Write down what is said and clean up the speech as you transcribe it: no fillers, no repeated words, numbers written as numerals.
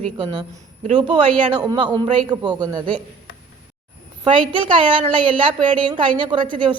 Group വഴിയാണ് ഉമ്മ ഉംറയ്ക്ക് പോകുന്നത്. ഫ്ലൈറ്റിൽ കയറാനുള്ള എല്ലാ പേടിയും കഴിഞ്ഞ കുറച്ച് ദിവസം.